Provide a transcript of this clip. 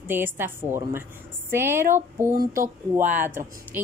De esta forma, 0.4.